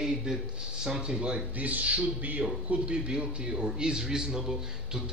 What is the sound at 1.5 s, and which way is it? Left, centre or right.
Speech, right.